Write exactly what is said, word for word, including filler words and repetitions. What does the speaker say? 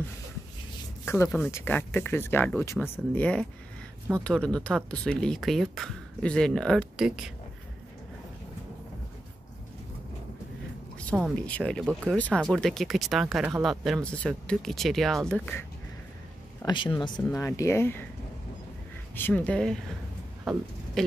Kılıfını çıkarttık rüzgarda uçmasın diye. Motorunu tatlı suyla yıkayıp üzerini örttük. Son bir şöyle bakıyoruz. Ha, buradaki kıçtan kara halatlarımızı söktük. İçeriye aldık. Aşınmasınlar diye. Şimdi